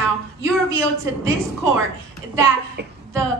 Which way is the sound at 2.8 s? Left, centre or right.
Right.